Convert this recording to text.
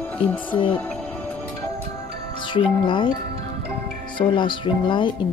Insert string light, solar string light in.